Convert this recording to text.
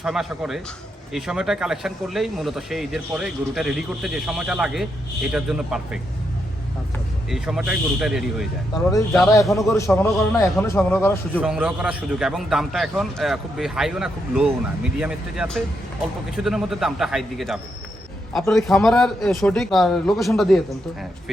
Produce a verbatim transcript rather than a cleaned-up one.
ছয় মাস করে এই সময়টা কালেকশন করলেই মূলত সেই ঈদের পরে গরুটা রেডি করতে যে সময়টা লাগে এটার জন্য পারফেক্ট। আচ্ছা আচ্ছা। এই সময়টাই গরুটা রেডি হয়ে যায়। তারপরে যারা এখনো গরু সংগ্রহ করে না, এখনো সংগ্রহ করার সুযোগ। সংগ্রহ করার সুযোগ, এবং দামটা এখন আহ, খুব হাইও না, খুব লো না, মিডিয়াম স্টেজে আছে। অল্প কিছুদিনের মধ্যে দামটা হাইয়ের দিকে যাবে। আপনার এই খামারের এ, সঠিক আর লোকেশনটা দিয়ে দেন তো। হ্যাঁ।